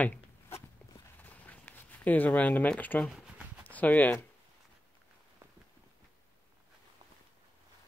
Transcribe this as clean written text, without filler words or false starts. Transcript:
Here's a random extra. So yeah.